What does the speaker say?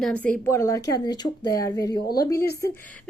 Önemseyip bu aralar kendine çok değer veriyor olabilirsin.